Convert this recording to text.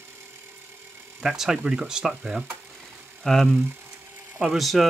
That tape really got stuck there. I was